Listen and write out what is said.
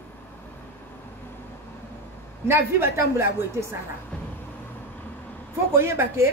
Na vie batambola boye te. Sara, faut koyeba ke.